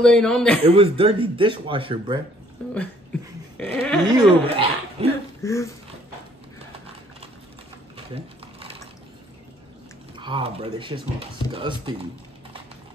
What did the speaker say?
Ain't on there. It was dirty dishwasher, bruh. Ew. Okay. Ah, bro, this shit smells disgusting.